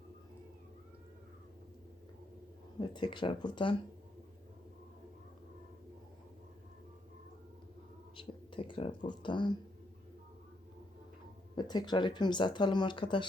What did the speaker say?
Ve tekrar buradan, tekrar buradan ve tekrar ipimizi atalım arkadaşlar.